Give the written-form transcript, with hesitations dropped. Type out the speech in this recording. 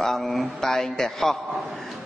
អង្គតែងតែហោះ។